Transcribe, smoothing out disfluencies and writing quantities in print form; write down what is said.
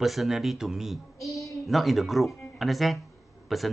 Personally to me, not in the group. Understand? Personally.